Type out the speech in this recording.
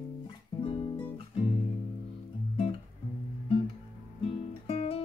(no speech)